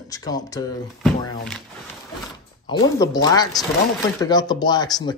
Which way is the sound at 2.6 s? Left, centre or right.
Centre.